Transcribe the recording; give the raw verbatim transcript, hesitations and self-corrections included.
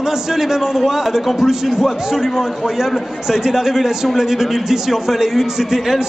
Un seul et même endroit, avec en plus une voix absolument incroyable. Ça a été la révélation de l'année deux mille dix, il en fallait une, c'était elle.